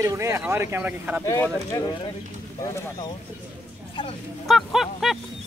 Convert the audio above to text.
हमारे कैमरा की खराब।